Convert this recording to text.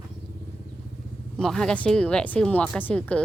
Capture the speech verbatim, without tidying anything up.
หมวกหากระซื้อแวะซื้อหมวกก็ซื้อเกิ